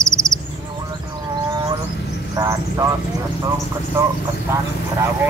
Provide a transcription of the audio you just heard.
Tiwul, tiwul, bratos, blendung, gethuk, ketan, srawung.